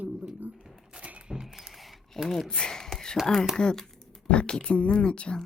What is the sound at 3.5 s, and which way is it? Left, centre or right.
Speech, centre.